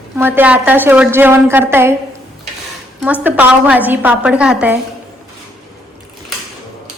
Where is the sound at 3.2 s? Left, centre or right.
Centre.